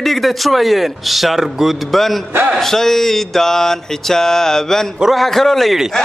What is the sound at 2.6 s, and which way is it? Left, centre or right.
Mantra, centre.